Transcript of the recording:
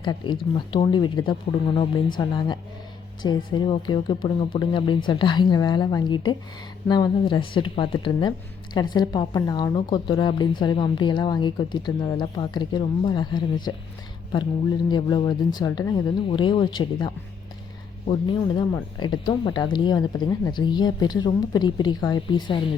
இது தோண்டி விட்டுட்டு தான் பிடுங்கணும் அப்படின்னு சொன்னாங்க. சரி சரி ஓகே ஓகே பிடுங்க பிடுங்க அப்படின்னு சொல்லிட்டு அவங்க வேலை வாங்கிட்டு நான் வந்து அதை ரசிச்சுட்டு பார்த்துட்டு இருந்தேன். கடைசியில் பாப்பா நானும் கொத்துறேன் அப்படின்னு சொல்லி மம்டியெல்லாம் வாங்கி கொத்திட்டு இருந்தேன். அதெல்லாம் பார்க்குறக்கே ரொம்ப அழகாக இருந்துச்சு. பாருங்கள் உள்ளேருந்து எவ்வளோ வருதுன்னு சொல்லிட்டு. நாங்கள் இது வந்து ஒரே ஒரு செடி தான், ஒன்றே ஒன்று தான் எடுத்தோம். பட் அதுலேயே வந்து பார்த்திங்கன்னா நிறைய பேர் ரொம்ப பெரிய பெரிய காய் பீஸாக இருந்துச்சு.